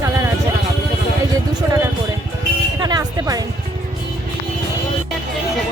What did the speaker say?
Colour আছে। এই যে 200 টাকা করে, এখানে আসতে পারেন।